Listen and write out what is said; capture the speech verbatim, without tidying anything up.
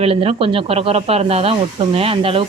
விழுந்துடும். கொஞ்சம் கொர கொரப்பாக இருந்தால் தான் ஒட்டுங்க. அந்த அளவுக்கு.